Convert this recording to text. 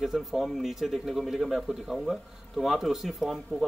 Form नीचे देखने को मिलेगा, मैं आपको दिखाऊंगा। तो वहाँ पे उसी फॉर्म को।